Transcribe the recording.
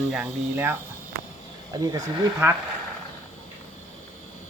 อย่างดีแล้ว อันนี้ก็สิมีผัก